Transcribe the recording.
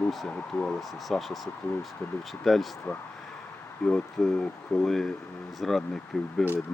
Руся готувалася, Саша Соколовська до вчительства. І от коли зрадники вбили